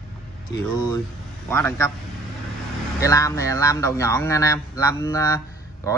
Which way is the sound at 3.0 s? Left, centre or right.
Centre.